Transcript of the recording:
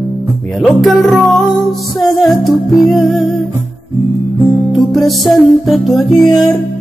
Me aloca el roce de tu piel, tu presente, tu ayer.